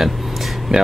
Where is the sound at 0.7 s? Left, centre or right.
Right.